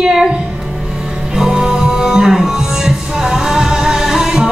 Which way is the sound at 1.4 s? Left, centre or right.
Centre.